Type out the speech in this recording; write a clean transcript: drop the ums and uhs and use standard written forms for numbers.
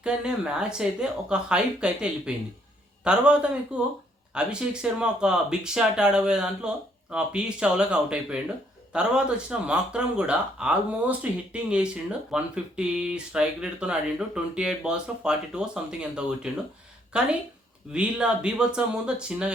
ఇక్కడనే మ్యాచ్ అయితే ఒక హైప్కి అయితే వెళ్ళిపోయింది. తర్వాత మీకు అభిషేక్ శర్మ ఒక బిగ్ షాట్ ఆడబోయే దాంట్లో పీయూష్ చావ్లాకి అవుట్ అయిపోయిండు. తర్వాత వచ్చిన మార్క్రమ్ కూడా ఆల్మోస్ట్ హిట్టింగ్ చేసిండు. 150 స్ట్రైక్ రేట్తో ఆడిండు. 28 బాల్స్లో 42 సంథింగ్ ఎంత కొట్టిండు. కానీ వీళ్ళ బీభత్సం ముందు చిన్నగా.